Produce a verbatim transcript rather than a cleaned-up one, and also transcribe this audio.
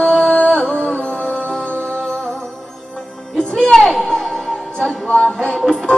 इसलिए जलवा है।